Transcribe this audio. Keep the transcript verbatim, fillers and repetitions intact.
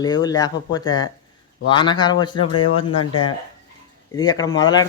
లేవు లేకపోతే వానాకాలం వచ్చినప్పుడు ఏమవుతుందంటే ఇది ఇక్కడ మొదలె.